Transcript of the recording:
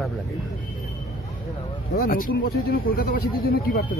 খারাপ লাগে। দাদা, নতুন বছরের জন্য কলকাতাবাসীদের জন্য কি বার্তা?